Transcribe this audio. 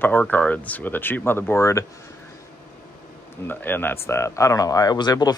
Power cards with a cheap motherboard, and that's that. I don't know. I was able to